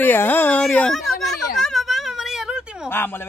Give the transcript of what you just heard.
María, María. Vamos, vamos, vamos, vamos, María, el último. Vamos,